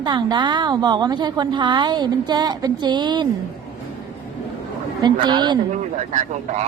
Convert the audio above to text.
ต่างด้าวบอกว่าไม่ใช่คนไทย เป็นเจ๊เป็นจีน เป็นจีน ไม่มีบัตรประชาชนเหรอ